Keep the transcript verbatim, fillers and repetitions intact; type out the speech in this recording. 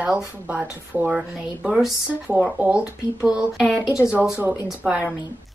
But for neighbors, for old people, and it is also inspire me.